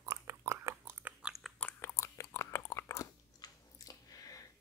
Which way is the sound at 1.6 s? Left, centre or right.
Left.